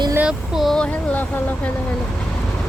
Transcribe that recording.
Hello po. Hello, hello, hello, hello.